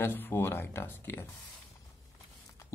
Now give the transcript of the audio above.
4 iota square.